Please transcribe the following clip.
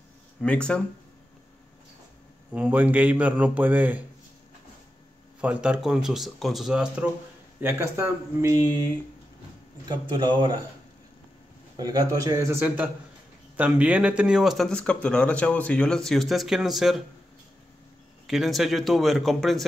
Mixam. Un buen gamer no puede faltar con sus Astro. Y acá está mi capturadora, el Gato HD60. También he tenido bastantes capturadoras, chavos. Si ustedes quieren ser youtuber, cómprense.